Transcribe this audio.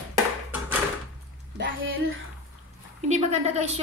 Dahil hindi maganda guys.